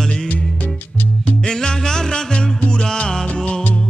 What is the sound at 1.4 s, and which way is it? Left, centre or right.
Music, left.